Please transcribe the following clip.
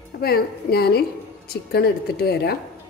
അപ്പോൾ ഞാൻ ചിക്കൻ എടുത്തിട്ട് വരാം.